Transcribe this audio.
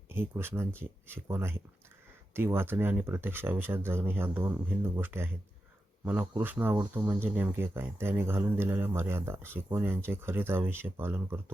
ही कृष्णाची शिकवण आहे. ती वाचणे आणि प्रत्यक्ष आयुष्यात जगणे ह्या दोन भिन्न गोष्टी आहेत. मला कृष्ण आवडतो म्हणजे नेमके काय? त्याने घालून दिलेल्या मर्यादा, शिकवण यांचे खरेच आयुष्य पालन करतो.